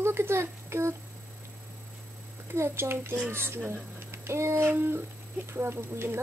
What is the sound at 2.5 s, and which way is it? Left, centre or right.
A child's voice, right.